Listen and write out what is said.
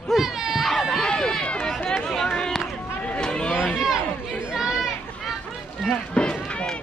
Lauren.